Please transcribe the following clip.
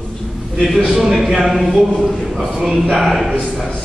Le persone che hanno voluto affrontare questa